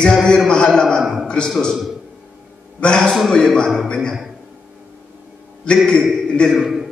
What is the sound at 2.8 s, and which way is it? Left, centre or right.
A man's voice, centre.